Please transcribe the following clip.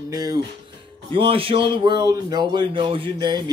New. You want to show the world and nobody knows your name.